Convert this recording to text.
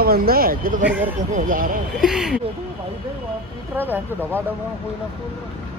बंदा है कि तो बर्गर के मजा आ रहा है। भाई देख वहाँ पीट रहा है ढबा ढबा कोई ना कोई।